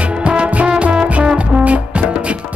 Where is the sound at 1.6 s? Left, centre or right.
Right.